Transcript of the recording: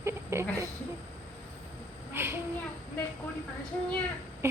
맛있냐? 내 꼬리 맛있냐?